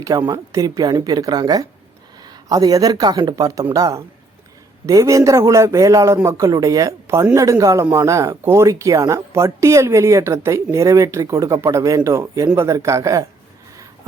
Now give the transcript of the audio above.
திருப்பி அனுப்பியிருக்கிறாங்க. அது எதற்காக பார்த்தோம்னா, தேவேந்திரகுல வேளாளர் மக்களுடைய பன்னெடுங்காலமான கோரிக்கையான பட்டியல் வெளியேற்றத்தை நிறைவேற்றி கொடுக்கப்பட வேண்டும் என்பதற்காக.